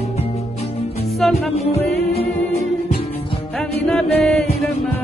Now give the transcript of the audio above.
Sol na poeira, ali na beira-mar.